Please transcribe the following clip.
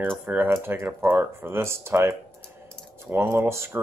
Here, figure out how to take it apart. For this type, it's one little screw.